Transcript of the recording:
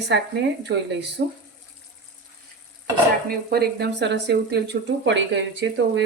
શાકને જોઈ લઈશું. તો શાકની ઉપર એકદમ સરસ એવું તેલ છૂટું પડી ગયું છે. તો હવે